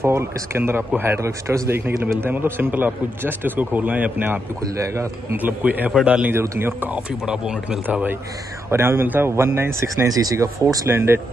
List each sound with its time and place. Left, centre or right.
0.0 s a man's voice: right
6.3 s speech: right
6.6 s speech: right
7.2 s speech: centre
7.8 s speech: right
8.6 s speech: right
9.0 s speech: right
9.3 s speech: right
10.0 s speech: right
10.3 s speech: right
10.9 s speech: right